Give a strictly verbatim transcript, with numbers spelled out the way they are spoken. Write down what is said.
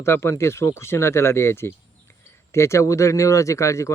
पण ते स्वखुशीनं त्याला द्यायचे. त्याच्या उदरनिर्वाहाची काळजी.